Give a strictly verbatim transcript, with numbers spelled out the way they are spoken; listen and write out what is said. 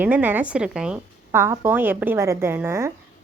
நினச்சிருக்கேன். பார்ப்போம் எப்படி வருதுன்னு.